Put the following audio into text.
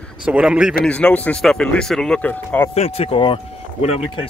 So when I'm leaving these notes and stuff, at least it'll look authentic or whatever the case.